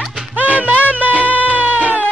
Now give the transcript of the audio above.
Oh mama.